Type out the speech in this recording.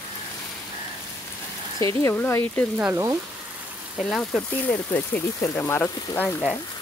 செடி எவ்வளோ ஹைட்டு இருந்தாலும் எல்லாம் தொட்டியில் இருக்கிற செடி சொல்கிற, மரத்துக்கெலாம் இல்லை.